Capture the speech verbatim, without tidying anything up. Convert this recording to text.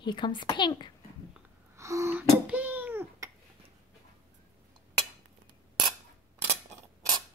Here comes pink. Oh, the pink.